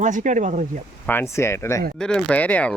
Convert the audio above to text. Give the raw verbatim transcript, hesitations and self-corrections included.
തമാശയ്ക്ക് വേണ്ടി മാത്രം ചെയ്യാം. ഫാൻസി ആയിട്ടല്ലേ? ഇതൊരു പേരയാണല്ലോ.